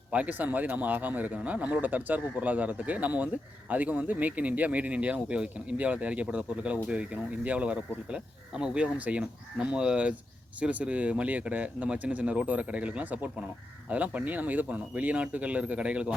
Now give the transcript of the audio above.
பாகிஸ்தான் மாதிரி நம்ம ஆகாமல் இருக்கணும்னா நம்மளோட தற்சார்பு பொருளாதாரத்துக்கு நம்ம வந்து அதிகம் வந்து make in India, made in இந்தியான்னு உபயோகிக்கணும். இந்தியாவில் தயாரிக்கப்படுற பொருட்களை உபயோகிக்கணும். இந்தியாவில் வர பொருட்களை நம்ம உபயோகம் செய்யணும். நம்ம சிறு சிறு மளிகை கடை, இந்த மாதிரி சின்ன சின்ன ரோட்டோர கடைகளுக்கெல்லாம் சப்போர்ட் பண்ணணும். அதெல்லாம் பண்ணி நம்ம இது பண்ணணும். வெளிநாட்டுகளில் இருக்க கடைகளுக்கு.